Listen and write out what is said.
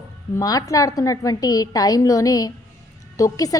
మాట్లాడుతున్నటువంటి టైంలోనే తొక్కిస.